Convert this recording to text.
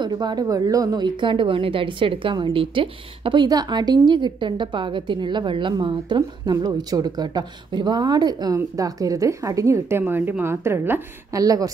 ഒരുപാട് വെള്ളമൊന്നും ഒഴിക്കാണ്ട് വേണം ഇത് അടിച്ചെടുക്കാൻ വേണ്ടിയിട്ട്. അപ്പോൾ ഇത് അടിഞ്ഞ് കിട്ടേണ്ട പാകത്തിനുള്ള വെള്ളം മാത്രം നമ്മൾ ഒഴിച്ചു കൊടുക്കുക കേട്ടോ. ഒരുപാട് ഇതാക്കരുത്, അടിഞ്ഞ് കിട്ടാൻ വേണ്ടി മാത്രമുള്ള നല്ല കുറച്ച്.